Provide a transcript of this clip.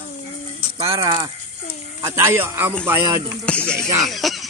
Para at tayo ang magbayad. Isa-isa.